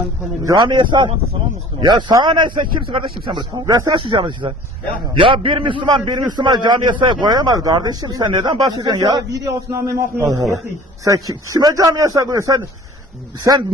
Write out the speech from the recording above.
Cami yasağı. Ya sana ne, sen kimsin kardeşim sen burada? Versene şu cami yasağı. Ya bir Müslüman bir Müslüman cami yasağı koyamaz kardeşim, sen neden bahsediyorsun ya? Videoaufnahme machen und fertig. Sen kime cami yasağı koyuyorsun? Sen.